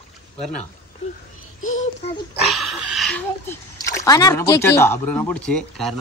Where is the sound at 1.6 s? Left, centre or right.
Left.